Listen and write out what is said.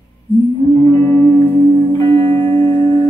You.